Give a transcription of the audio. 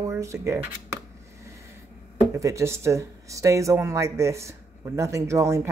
Hours to go. If it just stays on like this with nothing drawing.